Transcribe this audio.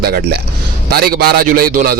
घडल्या. तारीख 12 जुलै 2000.